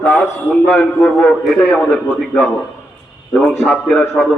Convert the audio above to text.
কাজ উন্নয়ন করব, এটাই আমাদের প্রতিজ্ঞা হোক। এবং সাতক্ষীরা সদর।